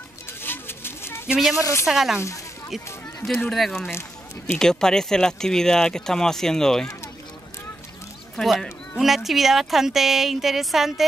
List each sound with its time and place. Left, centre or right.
0.3 s a sound: left
1.2 s speech: centre
1.6 s a woman's voice: left
1.9 s a woman's voice: centre
3.4 s a woman's voice: centre
8.4 s a woman's voice: centre